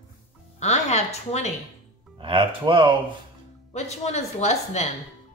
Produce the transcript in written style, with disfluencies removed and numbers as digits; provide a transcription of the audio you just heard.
I have 20. I have 12. Which one is less than?